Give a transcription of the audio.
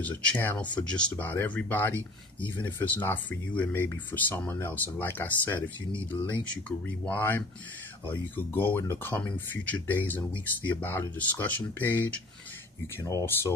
There's a channel for just about everybody. Even if it's not for you, it may be for someone else. And like I said, if you need the links, you could rewind. You could go in the coming future days and weeks to the About a Discussion page. You can also